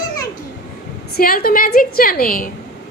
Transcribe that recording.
শিয়াল তো ম্যাজিক জানে।